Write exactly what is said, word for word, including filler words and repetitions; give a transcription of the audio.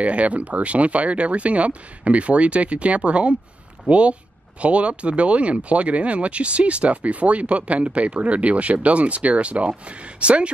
I haven't personally fired everything up, and before you take a camper home, we'll pull it up to the building and plug it in and let you see stuff before you put pen to paper at our dealership. Doesn't scare us at all. Central.